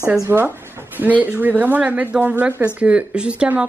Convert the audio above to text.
Ça se voit. Mais je voulais vraiment la mettre dans le vlog parce que jusqu'à maintenant,